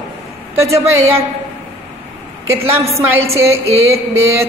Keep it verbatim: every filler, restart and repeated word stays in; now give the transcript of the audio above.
તો જો ભાઈ, અહીંયા કેટલા સ્માઇલ છે? એક, બે.